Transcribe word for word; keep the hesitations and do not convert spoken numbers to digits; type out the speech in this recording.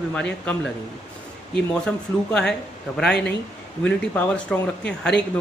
बीमारियां कम लगेंगी। ये मौसम फ्लू का है, घबराएं नहीं, immunity power strong रखें, हर एक।